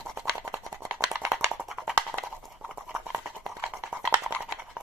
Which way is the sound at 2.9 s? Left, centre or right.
Centre.